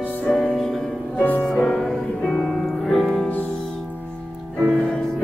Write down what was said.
Saved us by your grace.